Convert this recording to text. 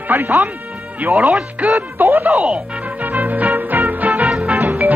二人さん、よろしくどうぞ。